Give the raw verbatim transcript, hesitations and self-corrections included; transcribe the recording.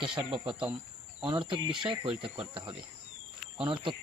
সর্বপ্রথম অনর্থক বিষয় পরিত্যাগ করতে হবে। অনর্থক।